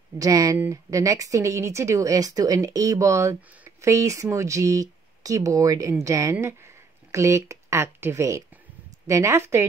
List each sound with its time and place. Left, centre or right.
0.2 s speech: right